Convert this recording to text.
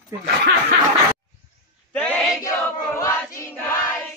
Thank you for watching, guys!